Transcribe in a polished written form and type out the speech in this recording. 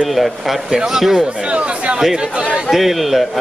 Attenzione del.